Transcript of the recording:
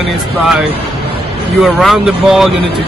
It's like you around the ball, you need to